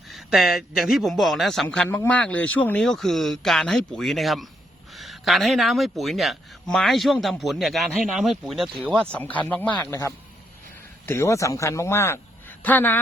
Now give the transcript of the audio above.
แต่อย่างที่ผมบอกนะสำคัญมากๆเลยช่วงนี้ก็คือการให้ปุ๋ยนะครับ การให้น้ำให้ปุ๋ยเนี่ย ไม้ช่วงทำผลเนี่ยการให้น้ำให้ปุ๋ยเนี่ยถือว่าสำคัญมากๆนะครับ ถือว่าสำคัญมากๆ ถ้าน้ำ